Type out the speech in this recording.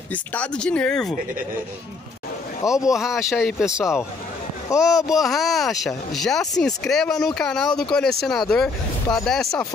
Estado de nervo. Ó o Borracha aí, pessoal. Ô, Borracha, já se inscreva no canal do colecionador para dar essa força.